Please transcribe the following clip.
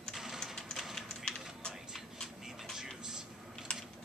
Feeling light. Need the juice.